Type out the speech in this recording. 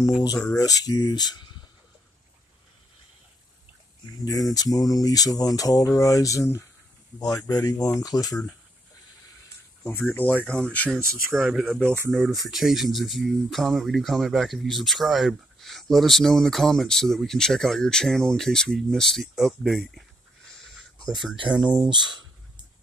Animals, our rescues. Again, it's Mona Lisa von Toldereisen, Black Betty von Clifford. Don't forget to like, comment, share, and subscribe. Hit that bell for notifications. If you comment, we do comment back. If you subscribe, let us know in the comments so that we can check out your channel in case we missed the update. Clifford Kennels.